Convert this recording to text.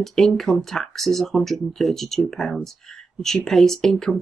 Income tax is £132, and she pays income